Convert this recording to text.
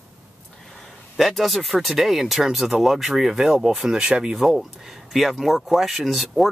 That does it for today in terms of the luxury available from the Chevy Volt. If you have more questions or